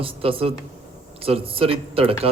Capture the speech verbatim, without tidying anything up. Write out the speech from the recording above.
मस्त असं चरचरीत तडका.